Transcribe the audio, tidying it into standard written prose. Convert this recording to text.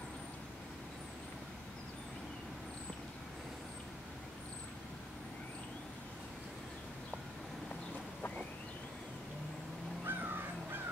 (no speech)